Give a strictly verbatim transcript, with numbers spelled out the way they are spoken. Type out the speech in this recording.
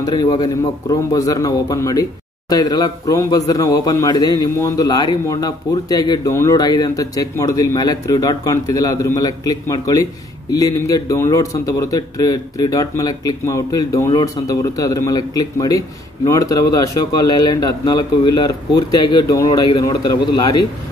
ಅಂದ್ರೆ ಇವಾಗ ನಿಮ್ಮ ಕ್ರೋಮ್ ಬ್ರೌಸರ್ನ ಓಪನ್ ಮಾಡಿ. ಇದ್ರಲ್ಲ, ಕ್ರೋಮ್ ಬ್ರೌಸರ್ನ ಓಪನ್ ಮಾಡಿದೆ. ನಿಮ್ಮ ಒಂದು ಲಾರಿ ಮೋಡ್ನ ಪೂರ್ತಿಯಾಗಿ ಡೌನ್ಲೋಡ್ ಆಗಿದೆ ಅಂತ ಚೆಕ್ ಮಾಡೋದು. ಇಲ್ಲಿ ಮೇಲೆ ತ್ರೀ ಡಾಟ್ ಕಾಣ್ತಿದೆಯಲ್ಲ, ಅದ್ರ ಮೇಲೆ ಕ್ಲಿಕ್ ಮಾಡ್ಕೊಳ್ಳಿ. ಇಲ್ಲಿ ನಿಮಗೆ ಡೌನ್ಲೋಡ್ಸ್ ಅಂತ ಬರುತ್ತೆ. ತ್ರೀ ಡಾಟ್ ಮೇಲೆ ಕ್ಲಿಕ್ ಮಾಡ್ಬಿಟ್ಟು ಇಲ್ಲಿ ಡೌನ್ಲೋಡ್ಸ್ ಅಂತ ಬರುತ್ತೆ, ಅದ್ರ ಮೇಲೆ ಕ್ಲಿಕ್ ಮಾಡಿ. ನೋಡ್ತಾ ಇರಬಹುದು, ಅಶೋಕ ಲೇಲ್ಯಾಂಡ್ ಹದಿನಾಲ್ಕು ವೀಲರ್ ಪೂರ್ತಿಯಾಗಿ ಡೌನ್ಲೋಡ್ ಆಗಿದೆ. ನೋಡ್ತಾ ಇರಬಹುದು ಲಾರಿ.